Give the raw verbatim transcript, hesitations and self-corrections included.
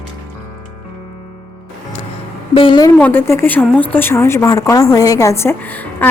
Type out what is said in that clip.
বেলের মধ্যে থেকে সমস্ত শাঁস বার করা হয়ে গেছে।